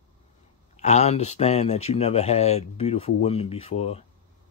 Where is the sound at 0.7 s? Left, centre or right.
Left.